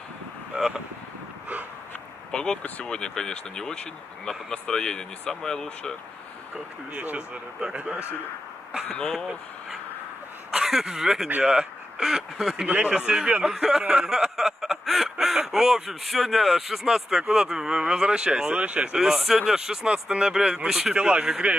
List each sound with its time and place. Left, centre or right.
2.3 s speech: centre
6.9 s a man's voice: right
7.2 s a man's voice: centre
10.6 s speech: centre
12.6 s a man's voice: right
13.1 s a sound: centre
18.6 s a man's voice: right
18.9 s a sound: centre
20.9 s a man's voice: right
21.2 s a sound: centre